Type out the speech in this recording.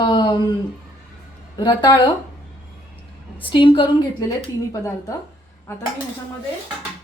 रताळं steam करून घेतलेले तिन्ही पदार्थ. आता मी ह्याच्यामध्ये